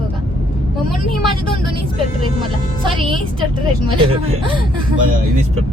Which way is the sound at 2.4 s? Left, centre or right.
Centre.